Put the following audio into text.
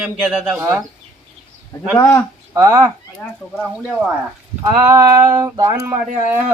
એમ કહેતા હતા હા. હજુબા. હા. અલ્યા છોકરા હું લેવા આયા? આ દાન માટે આયા.